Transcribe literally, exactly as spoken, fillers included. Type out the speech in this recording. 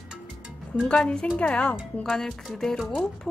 공간이 생겨요. 공간을 그대로